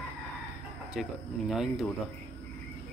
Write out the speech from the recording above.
Chơi có nhớ anh đủ rồi.